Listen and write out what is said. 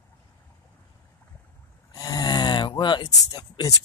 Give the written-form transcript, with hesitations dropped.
Well, it's